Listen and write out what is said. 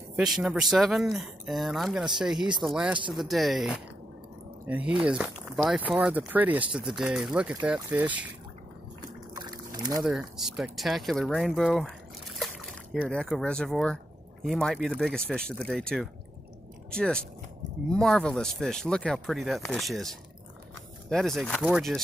Fish number 7, and I'm going to say he's the last of the day. And he is by far the prettiest of the day. Look at that fish. Another spectacular rainbow here at Echo Reservoir. He might be the biggest fish of the day too. Just marvelous fish. Look how pretty that fish is. That is a gorgeous